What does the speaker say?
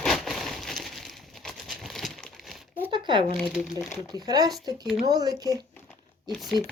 Ну, таке вони люблять тут і хрестики, і нолики, і цвіт.